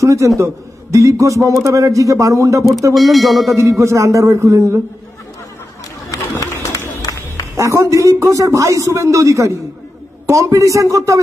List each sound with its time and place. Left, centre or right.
0.0 s a man's voice: right
2.9 s a sound: centre
3.8 s a man's voice: right
6.0 s run: left
6.5 s a sound: left
7.5 s a man's voice: right